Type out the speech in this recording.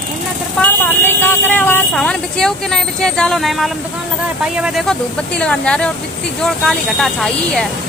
इनने तिरपाल बांध दे का करे, और सामान बिचे कि नहीं बिचे जालो नहीं मालूम। दुकान लगाए पाई। अब देखो धूप बत्ती लगाने जा रहे और कितनी जोर काली घटा छाई है।